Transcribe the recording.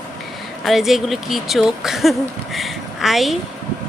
আর এই যে এগুলো কি চোখ, আই.